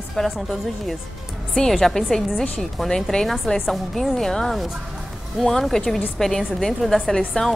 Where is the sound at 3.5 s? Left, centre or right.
Left.